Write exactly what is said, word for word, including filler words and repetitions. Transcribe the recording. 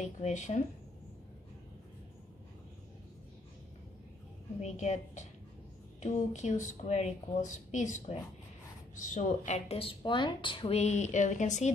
Equation, we get two q square equals p square. So at this point we uh, we can see.